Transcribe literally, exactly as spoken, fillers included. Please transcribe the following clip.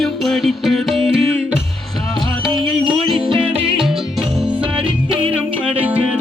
படித்தது, சாதியை ஒழித்தது, சரித்திரம் படைத்தது.